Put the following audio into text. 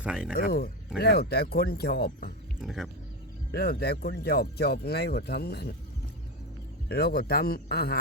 ใส่นะครับ เออ นะครับ แล้วแต่คนชอบอะ นะครับ แล้วแต่คนชอบชอบไงก็ทำนั่นเราก็ทำอาหาร